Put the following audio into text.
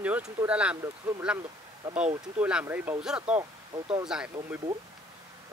Nhớ là chúng tôi đã làm được hơn một năm rồi. Và bầu chúng tôi làm ở đây bầu rất là to, bầu to dài, bầu 14.